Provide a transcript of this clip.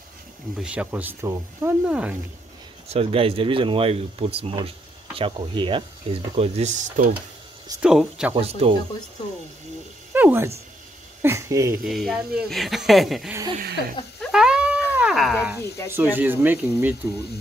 Charcoal stove. Banange. So guys, the reason why we put small charcoal here is because this stove, charcoal stove. Charcoal stove. What? Ah! So she is making me to.